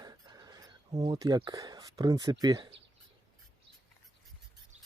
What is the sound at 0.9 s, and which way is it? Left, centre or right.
Speech, right.